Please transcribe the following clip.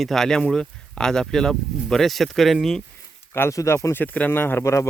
इथं आल्यामुळं आज आपल्याला बऱ्याच शेतकऱ्यांनी, कालसुद्धा आपण शेतकऱ्यांना हरभरा.